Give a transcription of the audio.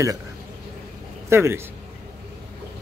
Look. There it is.